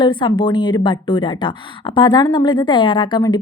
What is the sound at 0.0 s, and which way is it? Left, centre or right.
A woman's voice, centre.